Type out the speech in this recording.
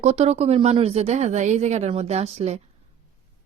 কত রকমের মানুষ যে দেখা যায় এই জায়গাটার মধ্যে আসলে।